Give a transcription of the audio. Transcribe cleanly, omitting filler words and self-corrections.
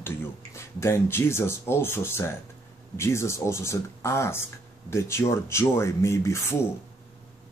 To you. Then Jesus also said, ask that your joy may be full.